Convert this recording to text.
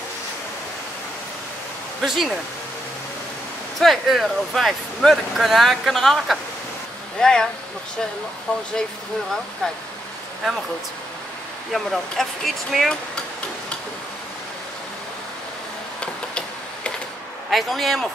Benzine. €2,05 met de knaken. Ja, nog gewoon €70. Kijk, helemaal goed. Jammer dan, even iets meer. Hij is nog niet helemaal